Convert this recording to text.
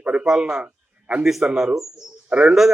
పరిపాలన అందిస్తున్నారు. రెండోది.